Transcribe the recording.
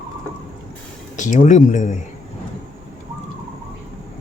เขียวลืมเลย